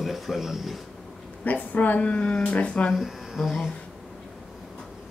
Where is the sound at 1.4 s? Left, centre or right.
Left.